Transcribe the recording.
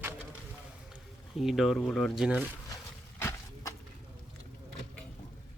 ఈ డోర్ కూడా ఒరిజినల్.